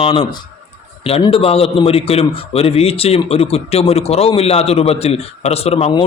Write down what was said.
രണ്ട് ഭാഗത്തും ഒരിക്കലും ഒരു വീഴ്ചയും ഒരു കുറ്റവും ഒരു കുറവുമില്ലാത്ത രൂപത്തിൽ പരസ്പരം അങ്ങോട്ടും.